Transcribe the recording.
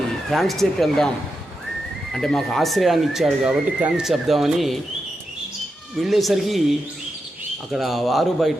Thanks చెప్పి వెళ్దాం అంటే మాకు ఆశ్రయాన్ని ఇచ్చారు కాబట్టి thanks చెప్దామని వెళ్ళేసరికి అక్కడ వారు బయట.